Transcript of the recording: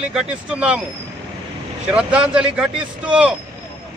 ఘటిస్తున్నాము. శ్రద్ధాంజలి ఘటిస్తూ.